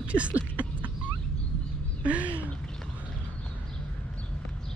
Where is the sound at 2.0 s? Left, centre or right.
Right.